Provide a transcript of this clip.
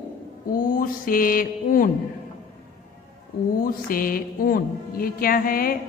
ऊ से ऊन, ऊ से ऊन। ये क्या है?